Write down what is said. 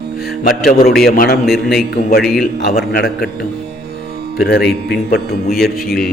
மற்றவருடைய மனம் நிர்ணயிக்கும் வழியில் அவர் நடக்கட்டும். பிறரை பின்பற்றும் முயற்சியில்